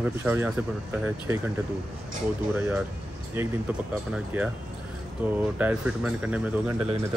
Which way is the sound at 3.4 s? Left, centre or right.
Centre.